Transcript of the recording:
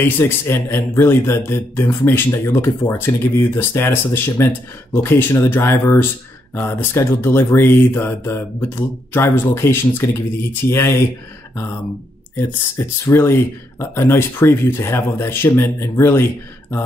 Basics and really the information that you're looking for. It's going to give you the status of the shipment, location of the drivers, the scheduled delivery, with the driver's location. It's going to give you the ETA. It's really a nice preview to have of that shipment, and really